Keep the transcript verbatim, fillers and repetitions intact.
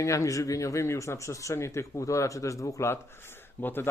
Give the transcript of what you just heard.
Żywieniowymi już na przestrzeni tych półtora czy też dwóch lat, bo te